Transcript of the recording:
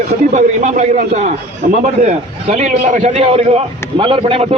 Khatib ಇಮಾಮ್ರಾಗಿರುವಂತಹ Mohammed Khalilullah Rashadi ಅವರಿಗೂ ಮಾಲಾರ್ಪಣೆ ಮತ್ತು.